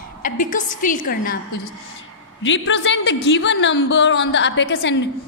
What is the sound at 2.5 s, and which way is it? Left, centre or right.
A woman's voice, left.